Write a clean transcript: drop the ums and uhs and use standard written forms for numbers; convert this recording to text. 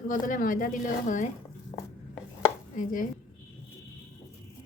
বদলে ময়দা দিলেও হয়। এই যে।